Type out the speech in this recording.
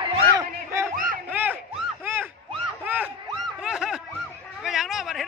แม่นหยังเนาะบัดนี้เ